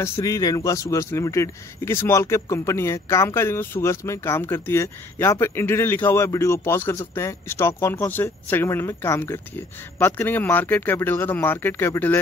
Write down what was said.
Shri Renuka sugars limited एक small cap company है, काम का शुगर्स में काम करती है। यहाँ पे इन डिटेल लिखा हुआ है, वीडियो को पॉज कर सकते हैं। स्टॉक कौन कौन से सेगमेंट में काम करती है। बात करेंगे मार्केट कैपिटल का, तो मार्केट कैपिटल है।